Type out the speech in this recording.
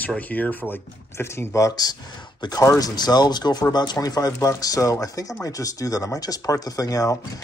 Right here for like 15 bucks. The cars themselves go for about 25 bucks. So I think I might just do that. I might just part the thing out.